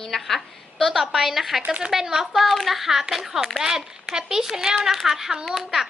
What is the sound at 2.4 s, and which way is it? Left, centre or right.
A woman's voice, centre.